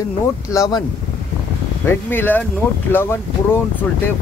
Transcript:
Note 11 ரெட்மியில் note 11 ப்ரோன்னு சொல்லிட்டு.